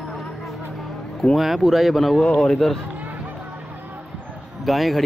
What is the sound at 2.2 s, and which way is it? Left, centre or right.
Speech, centre.